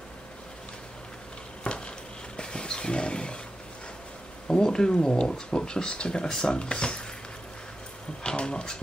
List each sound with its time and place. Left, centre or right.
1.6 s a sound: left
4.5 s speech: centre
8.2 s speech: left